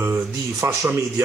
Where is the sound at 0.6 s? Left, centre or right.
Right.